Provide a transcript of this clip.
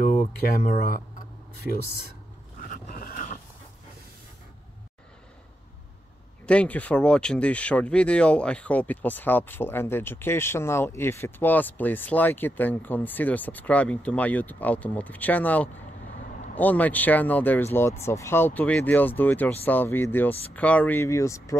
Camera fuse. Thank you for watching this short video. I hope it was helpful and educational. If it was, please like it and consider subscribing to my YouTube automotive channel. On my channel there is lots of how-to videos, do-it-yourself videos, car reviews,